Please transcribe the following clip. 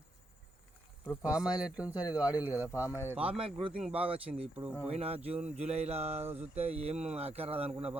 ఇప్పుడు palm oil ఎట్లుంది sir? ఇది వాడిల్లు కదా palm oil. Palm oil గ్రోతింగ్ బాగా వచ్చింది. ఇప్పుడు పోయిన జూన్ జూలైలో చూస్తే ఏం అక్కర్రాదు అనుకున్న.